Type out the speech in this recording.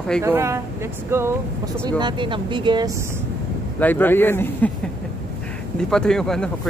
Okay, go. Tara, let's go. Pasukin natin ang biggest library yan eh. Hindi pa to yung ano,